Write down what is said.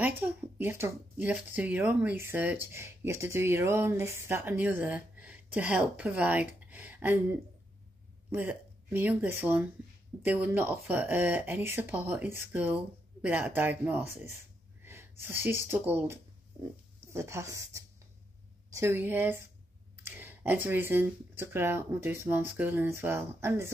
I do. You have to do your own research, you have to do your own this, that and the other to help provide. And with my youngest one, they would not offer her any support in school without a diagnosis. So she struggled for the past 2 years. And the reason I took her out and we do some homeschooling as well. And there's